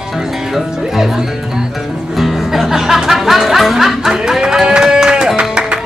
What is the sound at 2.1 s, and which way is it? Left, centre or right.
Music, centre.